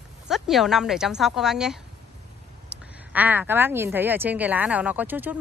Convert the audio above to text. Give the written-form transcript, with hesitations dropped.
Rất nhiều năm để chăm sóc các bác nhé. À, các bác nhìn thấy ở trên cái lá nào nó có chút chút.